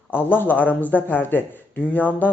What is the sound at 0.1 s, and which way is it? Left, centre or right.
Speech, left.